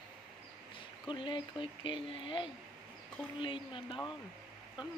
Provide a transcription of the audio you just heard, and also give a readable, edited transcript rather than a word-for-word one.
កូនលេងគួយគេហើយកូនលេងម្ដង។